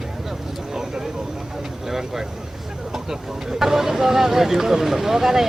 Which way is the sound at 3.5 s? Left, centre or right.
Centre.